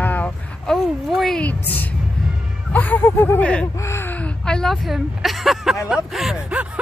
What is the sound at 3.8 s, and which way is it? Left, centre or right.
Speech, left.